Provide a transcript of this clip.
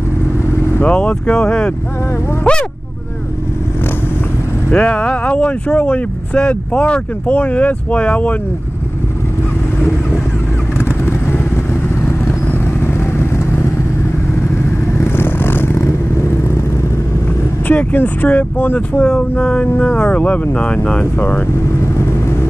So let's go ahead. Hey, we're over there. Yeah, I wasn't sure when you said park and pointed this way. I wasn't. Chicken strip on the 12.99 or 11.99, sorry.